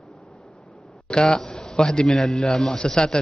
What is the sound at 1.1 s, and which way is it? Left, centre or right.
A man's voice, centre.